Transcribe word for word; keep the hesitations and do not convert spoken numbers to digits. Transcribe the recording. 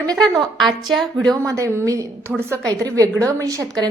मित्रांनो, आजच्या व्हिडिओमध्ये मी थोडंसं काहीतरी वेगळं म्हणजे शेतकऱ्यांना.